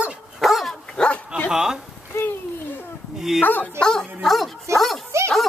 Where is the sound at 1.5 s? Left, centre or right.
Centre.